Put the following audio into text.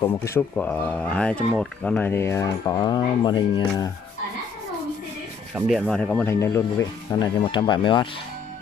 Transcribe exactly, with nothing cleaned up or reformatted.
Có một cái sub của hai chấm một, con này thì có màn hình, cắm điện vào thì có màn hình đây luôn quý vị. Con này thì một trăm bảy mươi oát.